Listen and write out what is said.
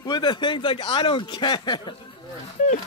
With the things like, I don't care.